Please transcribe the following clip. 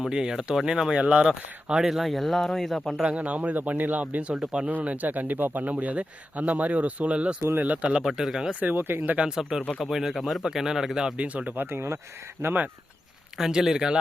முடியும். எடுத்த உடனே நம்ம எல்லாரும் ஆடிடலாம், எல்லாரும் இதை பண்ணுறாங்க, நாமளும் இதை பண்ணிடலாம் அப்படின்னு சொல்லிட்டு பண்ணணும்னு நினச்சா கண்டிப்பாக பண்ண முடியாது. அந்த மாதிரி ஒரு சூழ்நிலை தள்ளப்பட்டு இருக்காங்க. சரி ஓகே, இந்த கான்செப்ட் ஒரு பக்கம் போயின்னு இருக்க, மறுபக்கம் என்ன நடக்குது அப்படின்னு சொல்லிட்டு பார்த்தீங்கன்னா நம்ம அஞ்சலி இருக்கால.